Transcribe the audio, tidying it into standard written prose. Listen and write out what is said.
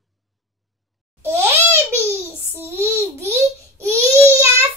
A, B, C, D, E, F.